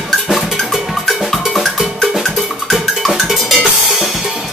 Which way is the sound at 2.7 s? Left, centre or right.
Centre.